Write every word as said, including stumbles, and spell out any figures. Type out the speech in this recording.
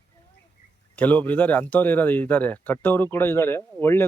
ಕೆಲವೊಬ್ರು ಇದ್ದಾರೆ, ಅಂಥವ್ರು ಇರೋದು ಇದ್ದಾರೆ, ಕಟ್ಟೋರು ಕೂಡ ಇದ್ದಾರೆ ಒಳ್ಳೆ.